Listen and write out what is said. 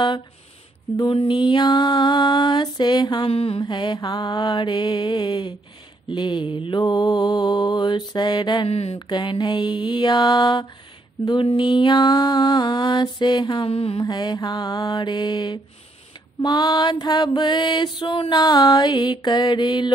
दुनिया से हम है हारे। ले लो शरण कन्हैया, दुनिया से हम है हारे। माधव सुनाई कर।